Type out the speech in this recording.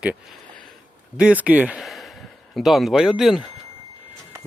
Диски DAN 2.1.